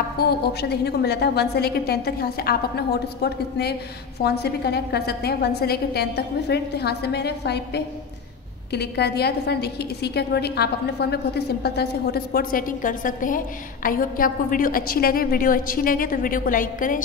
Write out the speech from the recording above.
आपको ऑप्शन देखने को मिला था 1 से लेकर 10 तक। यहाँ से आप अपना हॉटस्पॉट कितने फ़ोन से भी कनेक्ट कर सकते हैं, 1 से लेकर 10 तक में फ्रेंड। तो यहाँ से मैंने 5 पे क्लिक कर दिया है। तो फ्रेंड देखिए इसी के अकॉर्डिंग आप अपने फ़ोन में बहुत ही सिंपल तरह से हॉटस्पॉट सेटिंग कर सकते हैं। I hope कि आपको वीडियो अच्छी लगे। वीडियो अच्छी लगे तो वीडियो को लाइक करें।